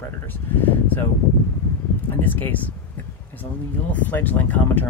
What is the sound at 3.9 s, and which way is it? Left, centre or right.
Speech, left.